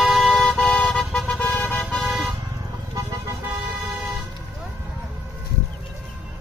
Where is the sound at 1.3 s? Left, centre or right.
Centre.